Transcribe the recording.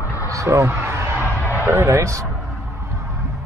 So, very nice.